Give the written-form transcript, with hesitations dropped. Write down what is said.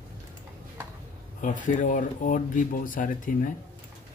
और फिर और भी बहुत सारे थीम है।